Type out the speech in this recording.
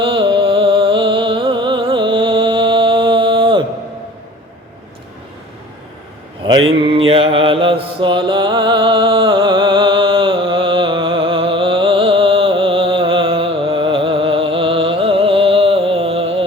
حي على الصلاة.